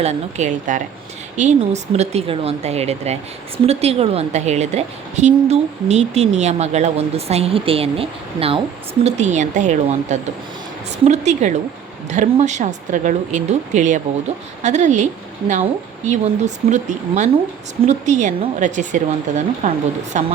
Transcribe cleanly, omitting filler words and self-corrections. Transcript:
ಗಳನ್ನು ಕೇಳ್ತಾರೆ. ಏನು ಸ್ಮೃತಿಗಳು ಅಂತ ಹೇಳಿದರೆ? ಸ್ಮೃತಿಗಳು ಅಂತ ಹೇಳಿದರೆ ಹಿಂದೂ ನೀತಿ ನಿಯಮಗಳ ಒಂದು ಸಂಹಿತೆಯನ್ನೇ ನಾವು ಸ್ಮೃತಿ ಅಂತ ಹೇಳುವಂಥದ್ದು. ಸ್ಮೃತಿಗಳು ಧರ್ಮಶಾಸ್ತ್ರಗಳು ಎಂದು ತಿಳಿಯಬಹುದು. ಅದರಲ್ಲಿ ನಾವು ಈ ಒಂದು ಸ್ಮೃತಿ, ಮನು ಸ್ಮೃತಿಯನ್ನು ರಚಿಸಿರುವಂಥದ್ದನ್ನು ಕಾಣ್ಬೋದು.